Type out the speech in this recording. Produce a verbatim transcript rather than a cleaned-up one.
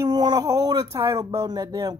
Even want to hold a title belt in that damn.